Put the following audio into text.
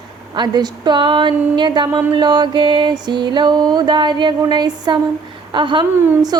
അദൃഷ്ട്വാന്യതമം ലോകേ ശീലൗദാര്യഗുണൈഃ സമം അഹം.